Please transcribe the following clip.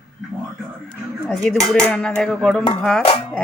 আজকে দুপুরে রান্না দেখো গরম ভাত।